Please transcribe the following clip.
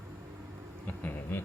อื้อหือ